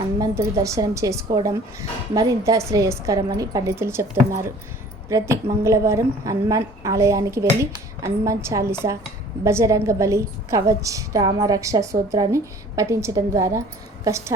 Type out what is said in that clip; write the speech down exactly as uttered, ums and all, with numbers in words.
హనుమంతుడి దర్శనం చేసుకోవడం మరింత శ్రేయస్కరమని పండితులు చెప్తున్నారు. ప్రతి మంగళవారం హనుమాన్ ఆలయానికి వెళ్ళి హనుమాన్ చాలీసా, బజరంగ్ బలి కవచ్, రామరక్ష సూత్రాన్ని పఠించడం ద్వారా కష్టాలు.